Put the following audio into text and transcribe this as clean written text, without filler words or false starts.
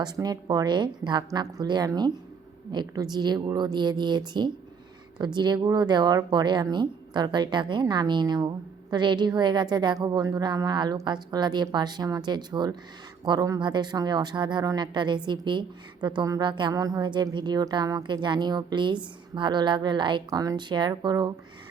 10 minute পরে ঢাকনা খুলে আমি একটু জিরে গুঁড়ো দিয়ে দিয়েছি। তো জিরে গুঁড়ো দেওয়ার পরে আমি তরকারিটাকে নামিয়ে নেব। তো রেডি হয়ে গেছে দেখো বন্ধুরা আমার আলু কাঁচকলা দিয়ে পার্শে মাছের ঝোল, গরম ভাতের সঙ্গে অসাধারণ একটা রেসিপি। তো তোমরা কেমন হয়েছে ভিডিওটা আমাকে জানিও প্লিজ। ভালো লাগলে like, comment, share করো।